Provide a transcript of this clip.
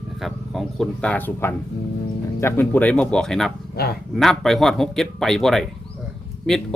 นะครับของคุณตาสุพรรณ จักเป็นผู้ใดมาบอกให้นับ นับไปฮอด6 7ไปบ่ได้ มิด